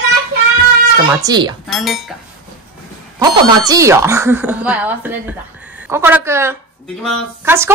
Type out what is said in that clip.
ちょっと待ちいや。何ですか？パパ待ちいや。お前忘れてた。心くん。行ってきます。賢。